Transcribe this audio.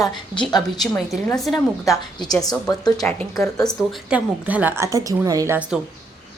जी अभिची मैत्रीण असते ना मुग्धा, जिच्यासोबत तो चॅटिंग करत असतो, त्या मुग्धाला आता घेऊन आलेला असतो.